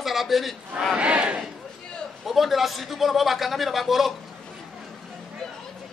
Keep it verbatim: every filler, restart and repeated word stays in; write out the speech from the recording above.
Bazala béni. Bobondela surtout mpona bao bakangami na baboloko.